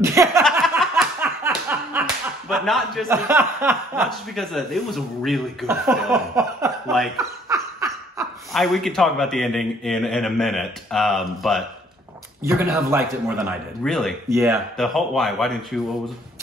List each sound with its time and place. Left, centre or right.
0.0 s speech: centre
0.4 s a sound: centre
8.5 s speech: centre